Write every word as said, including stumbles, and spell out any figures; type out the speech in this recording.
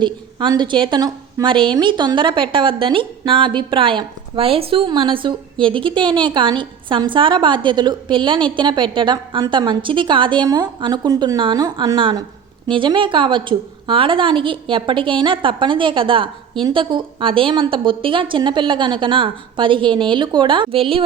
అందుచేతను మరేమీ తొందర పెట్టవద్దని నా అభిప్రాయం. వయసూ మనసూ ఎదిగితేనే కాని సంసార బాధ్యతలు పిల్ల నెత్తిన పెట్టడం అంత మంచిది కాదేమో అనుకుంటున్నాను అన్నాను. నిజమే కావచ్చు. ఆడదానికి ఎప్పటికైనా తప్పనిదే కదా! ఇంతకూ అదేమంత బొత్తిగా చిన్నపిల్ల గనుకనా? పదిహేనేళ్ళు కూడా వెళ్ళి.